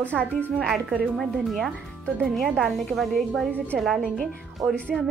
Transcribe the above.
और साथ ही इसमें ऐड कर रही हूँ मैं धनिया। तो धनिया डालने के बाद एक बार इसे चला लेंगे और इसे हमें